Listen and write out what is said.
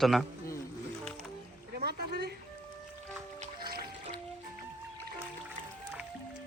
না।